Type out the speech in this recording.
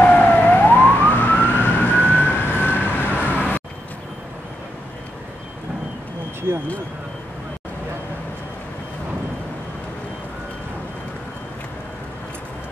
Çi ya ne?